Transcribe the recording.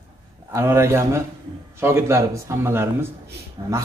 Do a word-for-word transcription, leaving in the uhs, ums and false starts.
Anvar akamni shogirdlari biz hammalarimiz.